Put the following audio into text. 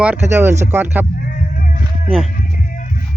อตเขาเจ้าเอิ้นสกอตครับ เนี่ย